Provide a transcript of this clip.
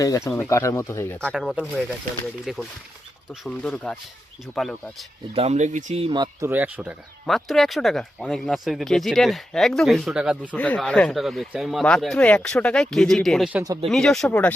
হয়ে গেছে, মানে কাটার মতো হয়ে গেছে। কাটার মতন হয়ে গেছে অলরেডি। দেখুন কত সুন্দর গাছ, ঝোপালো গাছ। এর দাম রেখেছি মাত্র 100 টাকা। মাত্র 100 টাকা। অনেক নার্সারিতে কেজি 10 একদম। 150 টাকা, 200 টাকা, 250 টাকা বেচছে, আমি মাত্র 100 টাকায় কেজি 10। প্রোডাকশন সব দেখতে নিজস্ব প্রোডাকশন।